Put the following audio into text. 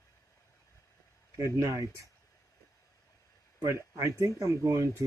at night. But I think I'm going to